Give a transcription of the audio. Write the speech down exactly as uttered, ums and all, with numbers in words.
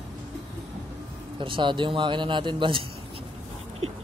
Persado yung makina natin, buddy.